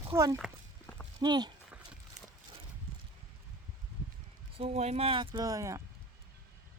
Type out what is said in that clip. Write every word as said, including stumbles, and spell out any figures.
คน นี่ สวยมากเลยอ่ะ